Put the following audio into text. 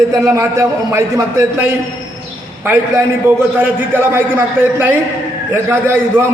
त्यांना माहिती मागता येत नाही. पाईपलाईनी बोगस झाल्या ती त्याला माहिती मागता येत नाही. एखाद्या विधवा.